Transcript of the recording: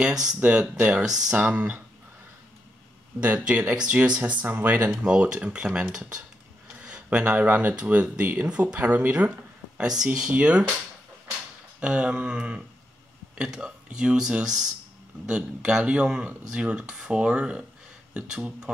Guess that there is some, that glxgears has some Wayland mode implemented. When I run it with the info parameter, I see here it uses the Gallium 0.4, the 2.